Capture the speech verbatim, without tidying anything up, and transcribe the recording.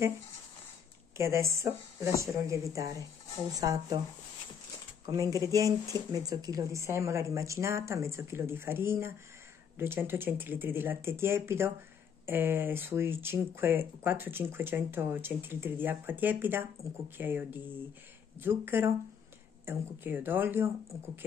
Che adesso lascerò lievitare. Ho usato come ingredienti mezzo chilo di semola rimacinata, mezzo chilo di farina, duecento centilitri di latte tiepido, eh, sui quattro cinquecento centilitri di acqua tiepida, un cucchiaio di zucchero, un cucchiaio d'olio, un cucchiaio